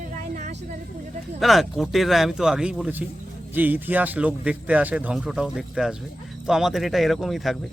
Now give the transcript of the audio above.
না না, কোর্টের রায় আমি তো আগেই বলেছি যে ইতিহাস লোক দেখতে আসে, ধ্বংসটাও দেখতে আসবে। তো আমাদের এটা এরকমই থাকবে।